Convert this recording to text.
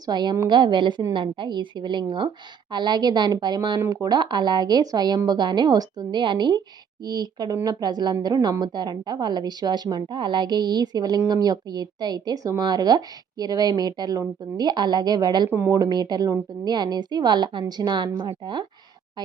స్వయంగా వెలసిందంట ఈ శివలింగం. అలాగే దాని పరిమాణం కూడా అలాగే స్వయంభుగానే వస్తుంది అని ఈ ఇక్కడున్న ప్రజలందరూ నమ్ముతారంట, వాళ్ళ విశ్వాసం అంట. అలాగే ఈ శివలింగం యొక్క ఎత్తు అయితే సుమారుగా 20 మీటర్లు ఉంటుంది. అలాగే వెడల్పు 3 మీటర్లు ఉంటుంది అనేసి వాళ్ళ అంచనా అన్నమాట.